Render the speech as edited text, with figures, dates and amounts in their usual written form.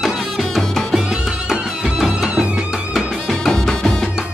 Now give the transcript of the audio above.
(no speech)